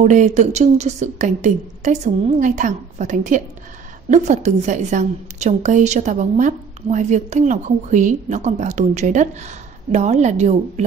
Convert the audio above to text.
Bồ đề tượng trưng cho sự cảnh tỉnh, cách sống ngay thẳng và thánh thiện. Đức Phật từng dạy rằng trồng cây cho ta bóng mát, ngoài việc thanh lọc không khí, nó còn bảo tồn trái đất. Đó là điều.